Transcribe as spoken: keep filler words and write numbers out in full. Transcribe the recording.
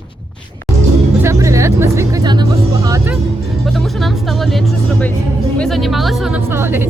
Всем привет! Ми з Вікою тянемо шпагати, тому що нам стало лень щось робити. Ми займалися, але нам стало лень.